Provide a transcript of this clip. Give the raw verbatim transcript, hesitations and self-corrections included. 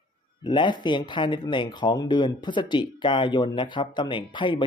และเสียงทายในตำแหน่งของเดือนพฤศจิกายนนะครับตำแหน่งไพ่ใบ